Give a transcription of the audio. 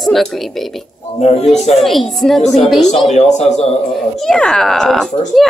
Snuggly baby. No, you said, Hey, snuggly baby. Somebody else has a choice first?